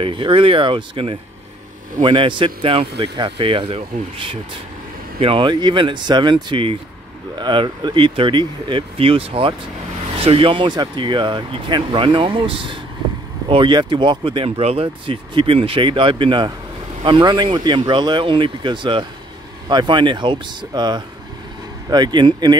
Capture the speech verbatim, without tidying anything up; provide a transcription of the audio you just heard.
Earlier I was gonna, when I sit down for the cafe, I was like, holy shit. You know, even at seven to uh, eight thirty, it feels hot. So you almost have to, uh, you can't run almost, or you have to walk with the umbrella to keep in the shade. I've been, uh, I'm running with the umbrella only because uh, I find it helps. Uh, like in, in